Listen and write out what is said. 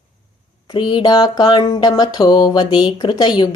क्रीडाकाण्डमथो वदे कृतयुगे।